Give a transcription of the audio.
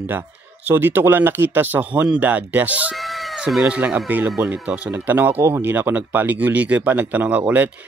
So dito ko lang nakita sa Honda Desk. So meron silang available nito. So nagtanong ako, hindi na ako nagpaligoy-ligoy pa, nagtanong ako ulit.